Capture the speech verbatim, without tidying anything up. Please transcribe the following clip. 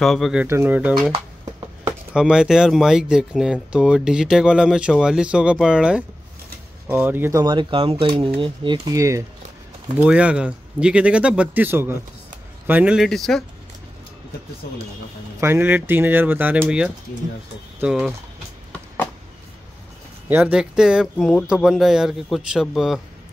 Shop है greater Noida में। हम आए थे यार माइक देखने, तो डिजिटेक वाला में चौवालीस सौ का पड़ रहा है और ये तो हमारे काम का ही नहीं है। एक ये है बोया का, ये कितने का था? बत्तीस सौ का। फाइनल रेट इसका? इकतीस सौ का। फाइनल रेट तीन हज़ार बता रहे हैं भैया। तीन हज़ार सौ। तो यार देखते हैं, मूड तो बन रहा है यार कि कुछ अब।